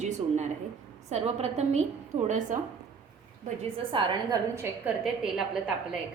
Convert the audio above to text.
सोडणार आहे. सर्वप्रथम मी थोडंसं भजीचं सारण घालून चेक करते तेल आपलं तापलं आहे.